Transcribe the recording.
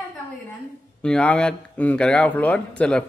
Está muy grande. Mi mamá me ha encargado flor, se la